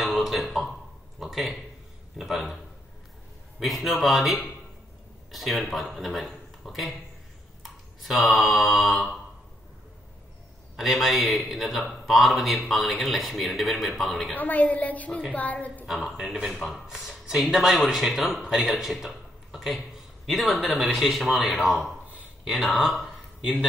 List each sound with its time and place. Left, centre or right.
0.0 s a sound: centre
1.2 s speech: centre
7.6 s mantra: centre
10.8 s speech: centre
14.3 s a woman's voice: left
15.9 s speech: centre
19.5 s a sound: centre
20.2 s speech: centre